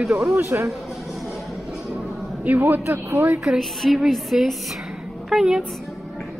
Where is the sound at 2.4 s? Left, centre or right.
Right.